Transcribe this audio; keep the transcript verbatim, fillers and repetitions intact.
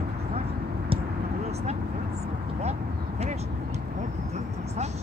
Stop. Step. Okay. Finish. Stop.